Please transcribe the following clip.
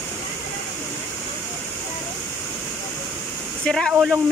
Sira ulong.